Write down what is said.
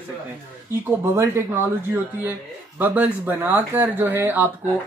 सकते हैं। Eco bubble technology होती है, बबल्स बनाकर जो है आपको।